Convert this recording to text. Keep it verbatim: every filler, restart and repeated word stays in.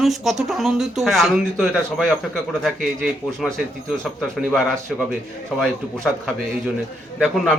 মানুষ কতটা আনন্দিত? হ্যাঁ, আনন্দিত। এটা সবাই অপেক্ষা করে থাকে যে এই পৌষ মাসের তৃতীয় সপ্তাহ শনিবার আসছে কবে, সবাই একটু প্রসাদ খাবে এই জন্যে। দেখুন।